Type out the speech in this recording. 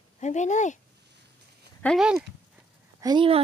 วันเพ็ญเอ้ย วันเพ็ญ อันนี้มา